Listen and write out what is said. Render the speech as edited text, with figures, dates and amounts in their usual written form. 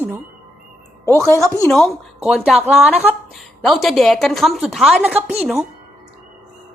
น้อง โอเคครับพี่น้อง ก่อนจากลานะครับ เราจะแดกกันคำสุดท้ายนะครับพี่น้อง